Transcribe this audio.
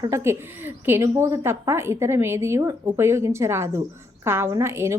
కెనుబోదు తప్ప ఇతరమేదియు ఉపయోగించరాదు. కావున.